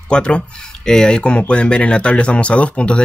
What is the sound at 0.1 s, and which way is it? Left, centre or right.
Speech, left.